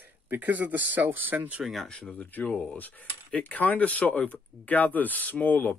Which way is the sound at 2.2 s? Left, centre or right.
Left.